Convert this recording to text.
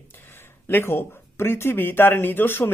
লেখো, পৃথিবী তার নিজস্ব।